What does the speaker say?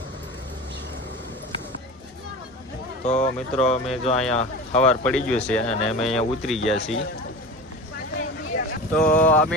તો મિત્રો, અમે જો અહીંયા સવાર પડી ગયું છે અને અમે અહીંયા ઉતરી ગયા છીએ. તો અમે.